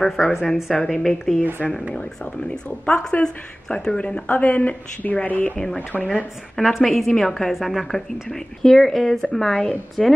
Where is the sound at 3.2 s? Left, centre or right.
Centre.